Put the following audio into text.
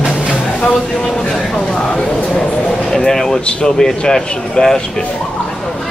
That was the only one that fell off. And then it would still be attached to the basket.